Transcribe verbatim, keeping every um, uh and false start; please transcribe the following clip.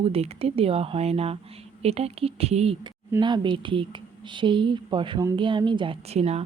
দেখতে দেওয়া হয় না। এটা কি ঠিক না বেঠিক, সেই প্রসঙ্গে আমি যাচ্ছি না।